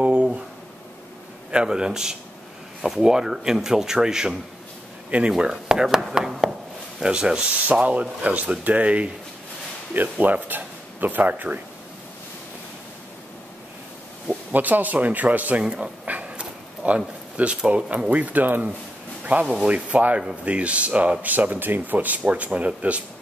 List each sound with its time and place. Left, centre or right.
0.0 s a sound: right
1.5 s speech: centre
5.4 s speech: centre
9.9 s speech: right
14.5 s speech: right
15.6 s speech: centre
16.1 s dog: right
18.1 s speech: right